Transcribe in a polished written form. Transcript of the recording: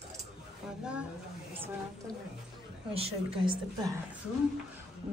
Voila, that's what I'm doing. Let me show you guys the bathroom.